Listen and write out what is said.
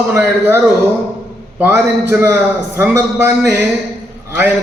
నాయుడు గారు పారించిన సందర్భాన్ని ఆయన.